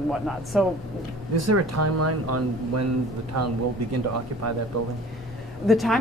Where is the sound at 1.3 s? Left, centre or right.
Right.